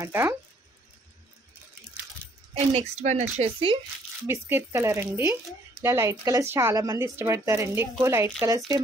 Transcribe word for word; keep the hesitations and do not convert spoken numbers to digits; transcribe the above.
And next one వచ్చేసి biscuit colour అండి. ఇలా లైట్ కలర్స్ చాలా మంది ఇష్టపడతారండి. ఎక్కువ లైట్ కలర్స్.